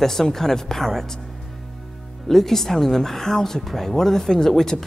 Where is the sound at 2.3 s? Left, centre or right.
Centre.